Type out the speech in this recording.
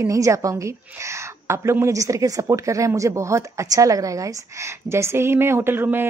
नहीं जा पाऊंगी। आप लोग मुझे जिस तरीके से सपोर्ट कर रहे हैं मुझे बहुत अच्छा लग रहा है गाइस। जैसे ही मैं होटल रूम में